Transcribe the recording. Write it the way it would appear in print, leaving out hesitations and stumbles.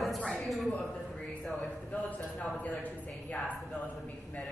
That's right. Two of the three, so if the village says no, but the other two say yes, the village would be committed.